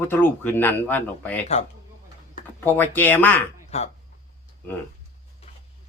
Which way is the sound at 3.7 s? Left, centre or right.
Left.